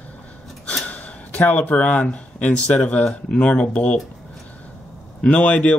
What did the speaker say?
Caliper on instead of a normal bolt. No idea.